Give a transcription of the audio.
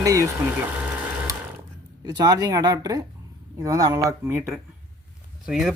Use பண்ணிக்கலாம். இது charging adapter, இது வந்து analogue metre. So இது.